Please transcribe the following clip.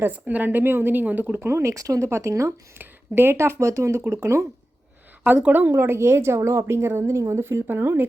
இந்த ரெண்டுமே வந்து நீங்கள் வந்து கொடுக்கணும். நெக்ஸ்ட் வந்து பார்த்தீங்கன்னா date of birth வந்து கொடுக்கணும். அது கூட உங்களோட ஏஜ் எவ்வளோ அப்படிங்கிறத வந்து நீங்கள் வந்து ஃபில் பண்ணணும்.